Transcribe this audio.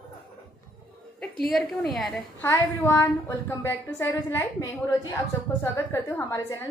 Clear क्यों नहीं आ रहा है? Hi everyone, welcome back to Sairoj life. मैं हूँ रोजी, आप सबको स्वागत करती हूँ हमारे चैनल।